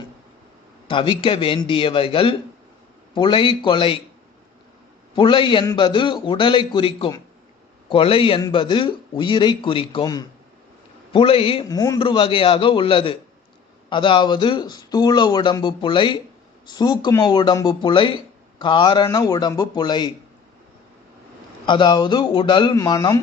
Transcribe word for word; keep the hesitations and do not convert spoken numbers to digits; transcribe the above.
தவிக்க வேண்டியவைகள் புலை கொலை. புலை என்பது உடலை குறிக்கும், கொலை என்பது உயிரை குறிக்கும். புலை மூன்று வகையாக உள்ளது. அதாவது ஸ்தூல உடம்பு புலை, சூக்கும உடம்பு புலை, காரண உடம்பு புலை. அதாவது உடல், மனம்.